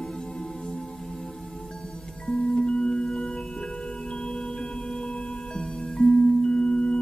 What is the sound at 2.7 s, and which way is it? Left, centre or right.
Singing bowl, centre.